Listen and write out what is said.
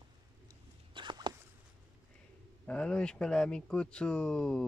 Alungi pe la micuțu!